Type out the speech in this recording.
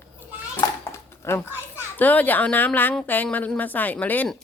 เอา เตอร์อย่าเอาน้ำล้างแตงมาใส่มาเล่น